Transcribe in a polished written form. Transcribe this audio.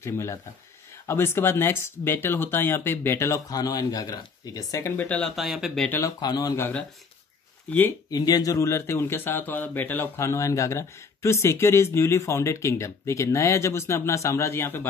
मिला था। अब इसके बाद नेक्स्ट बैटल होता है यहाँ पे battle of Khanwa and Ghaghara. ठीक है, सेकंड बैटल आता है यहाँ पे battle of Khanwa and Ghaghara. ये इंडियन जो रूलर थे उनके साथ हुआ battle of Khanwa and Ghaghara to secure his newly founded kingdom. देखिए नया जब उसने अपना साम्राज्य यहाँ पे